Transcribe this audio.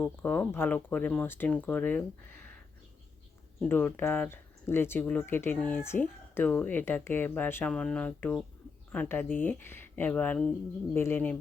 ভালো করে মসৃণ করে ডোটার লেচিগুলো কেটে নিয়েছি। তো এটাকে এবার সামান্য একটু আটা দিয়ে এবার বেলে নেব।